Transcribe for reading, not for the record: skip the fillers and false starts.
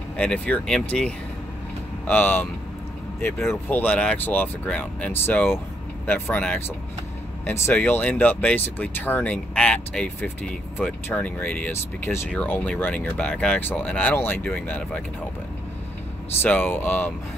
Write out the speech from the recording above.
And if you're empty, it'll pull that axle off the ground, and so that front axle. And so you'll end up basically turning at a 50-foot turning radius because you're only running your back axle. And I don't like doing that if I can help it. So